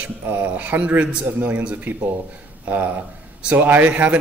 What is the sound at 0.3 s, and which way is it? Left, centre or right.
Speech, right.